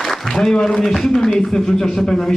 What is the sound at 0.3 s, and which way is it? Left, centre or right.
A man's voice, centre.